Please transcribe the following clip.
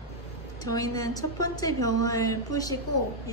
저희는 첫 번째 병을 부시고.